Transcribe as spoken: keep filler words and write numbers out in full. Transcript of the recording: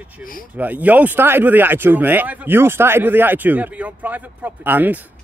Right, you started with the attitude, mate. You started with the attitude. Yeah, but you're on private property. And?